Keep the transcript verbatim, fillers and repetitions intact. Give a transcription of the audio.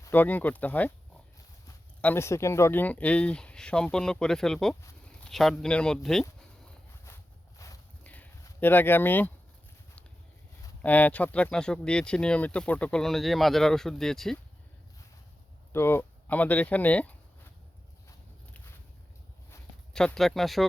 ডগিং করতে হয়। আমি সেকেন্ড ডগিং এই সম্পন্ন করে ফেলবো ষাট দিনের মধ্যেই। এর আগে আমি ছত্রাকনাশক দিয়েছি নিয়মিত প্রোটোকল অনুযায়ী, মাজরার ওষুধ দিয়েছি। তো আমাদের এখানে ছত্রাকনাশক।